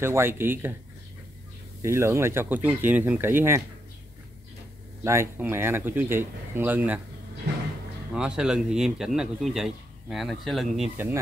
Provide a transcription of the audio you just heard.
Sẽ quay kỹ kỹ lưỡng lại cho cô chú anh chị mình xem kỹ ha. Đây con mẹ nè cô chú anh chị, con lưng nè, nó sẽ lưng thì nghiêm chỉnh nè cô chú anh chị, mẹ này sẽ lưng nghiêm chỉnh nè.